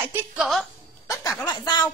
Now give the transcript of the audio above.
Kích cỡ tất cả các loại dao.